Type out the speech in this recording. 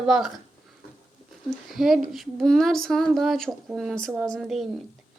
Bak. Bunlar sana daha çok vurması lazım, değil mi?